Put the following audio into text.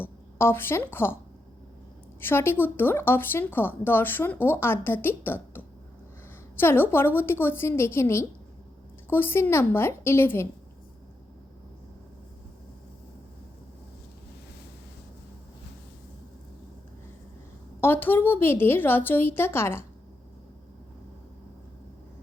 Option খ। সঠিক উত্তর অপশান খ, দর্শন ও আধ্যাত্মিক তত্ত্ব। চলো পরবর্তী কোশ্চেন দেখে নেই। কোশ্চেন নাম্বার 11, অথর্ববেদের রচয়িতা কারা?